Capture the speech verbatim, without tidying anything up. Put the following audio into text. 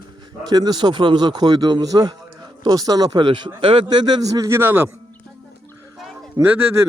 Kendi soframıza koyduğumuzu dostlarla paylaşıyoruz. Evet, ne dediniz Bilgin Hanım? Ne dediniz?